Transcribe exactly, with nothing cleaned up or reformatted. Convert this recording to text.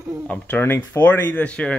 I'm turning forty this year.